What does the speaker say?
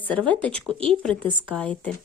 Серветочку і притискаєте.